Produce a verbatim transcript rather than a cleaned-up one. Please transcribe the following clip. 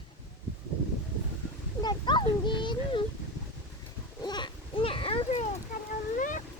เดี๋ยวต้องยิน เนี่ยเนี่ยเอาให้ขนมนะ